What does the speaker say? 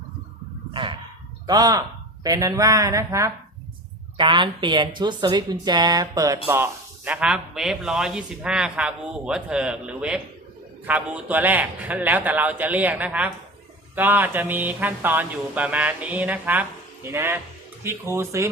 ก็เป็นนั้นว่านะครับ การเปลี่ยนชุดสวิตช์กุญแจเปิดเบาะนะครับ เวฟ125คาบูหัวเถิกหรือเวฟ คาบูตัวแรก แล้วแต่เราจะเรียกนะครับ ก็จะมีขั้นตอนอยู่ประมาณนี้นะครับนี่นะที่ครูซื้อ